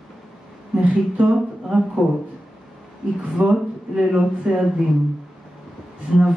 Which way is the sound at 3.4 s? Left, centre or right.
Right.